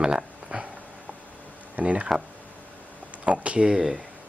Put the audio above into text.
มาละ อันนี้นะครับ โอเค